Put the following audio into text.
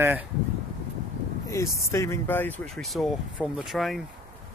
There is Steaming Bays, which we saw from the train.